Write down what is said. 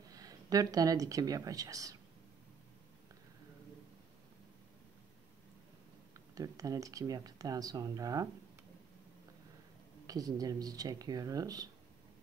4 tane dikim yapacağız. 4 tane dikim yaptıktan sonra iki zincirimizi çekiyoruz.